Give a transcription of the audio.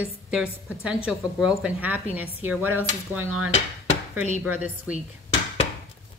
There's potential for growth and happiness here. What else is going on for Libra this week?